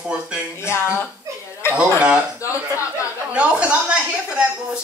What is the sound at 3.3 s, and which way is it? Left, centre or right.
Speech, centre.